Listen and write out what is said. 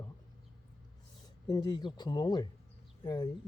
이제 이거 구멍을.